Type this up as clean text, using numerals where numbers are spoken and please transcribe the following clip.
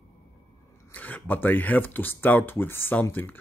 But I have to start with something.